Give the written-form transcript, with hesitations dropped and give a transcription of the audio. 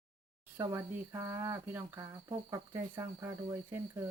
สวัสดีค่ะ พี่น้องคะพบกับใจสร้างพารวยเช่นเคย